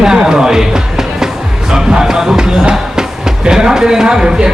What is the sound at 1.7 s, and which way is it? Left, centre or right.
Music, centre.